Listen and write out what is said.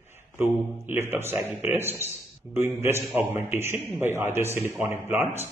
to lift up saggy breasts, doing breast augmentation by either silicone implants.